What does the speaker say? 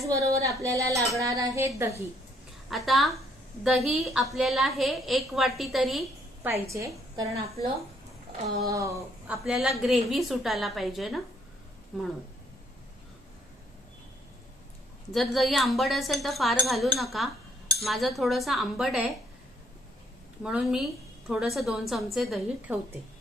त्याचबरोबर आपल्याला लागणार आहे दही. आता दही आपल्याला हे 1 वाटी तरी पाहिजे, कारण आपल्याला ग्रेव्ही सुटायला पाहिजे ना, म्हणून. जर दही आंबट असेल तर फार घालू नका, माझं थोडंसं आंबट आहे म्हणून मी थोडंसं 2 चमचे दही ठेवते.